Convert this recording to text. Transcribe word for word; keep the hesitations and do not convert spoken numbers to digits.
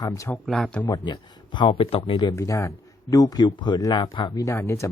ความโชคลาภทั้งหมดเนี่ยพอไปตกในเรือนวินาศดูผิวเผินลาภวินาศเนี่ยจะ